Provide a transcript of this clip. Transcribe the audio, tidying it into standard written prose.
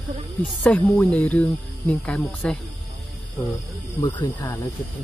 ពិសេសមួយនៃរឿងនាងកែវមុខសេះ មើលឃើញថាឥឡូវគេ